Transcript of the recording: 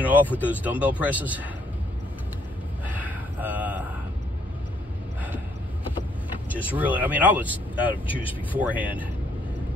Off with those dumbbell presses. Just really, I mean, I was out of juice beforehand.